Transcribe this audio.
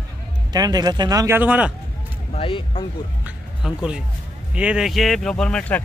Tent देख लेते हैं। नाम क्या तुम्हारा? भाई अंकुर। अंकुर जी। ये देखिए बराबर में ट्रैक्टर।